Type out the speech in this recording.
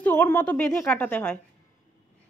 ওর মতো বেঁধে কাটাতে হয়।